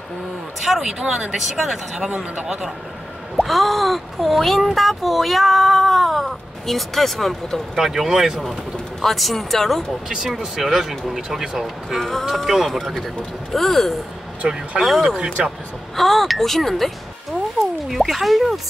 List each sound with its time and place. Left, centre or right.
0.6 s speech: centre
3.4 s speech: centre
7.7 s speech: centre
9.0 s speech: centre
10.0 s speech: centre
12.0 s speech: centre
14.4 s speech: right
14.8 s speech: centre
15.4 s speech: right
16.0 s speech: centre
17.8 s speech: centre